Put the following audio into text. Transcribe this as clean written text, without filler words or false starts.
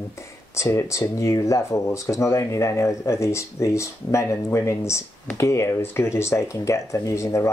to new levels, because not only then are these men and women's gear as good as they can get them using the